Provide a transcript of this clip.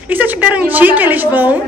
E se eu te garantir que eles vão?